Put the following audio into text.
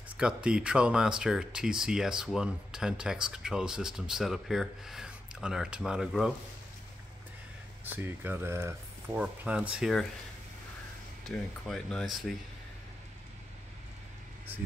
It's got the TrolMaster TCS1 Tentex control system set up here on our tomato grow. So you got four plants here doing quite nicely. See